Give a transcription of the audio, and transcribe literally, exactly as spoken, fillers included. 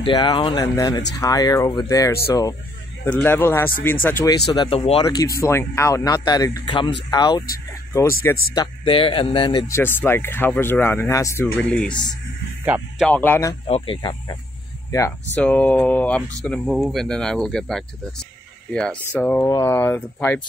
Down and then it's higher over there. So the level has to be in such a way so that the water keeps flowing out, not that it comes out, goes, gets stuck there, and then it just like hovers around. It has to release. ครับจะออกแล้วนะ Okay ครับครับ Yeah, so I'm just gonna move and then I will get back to this. Yeah, so uh, the pipes.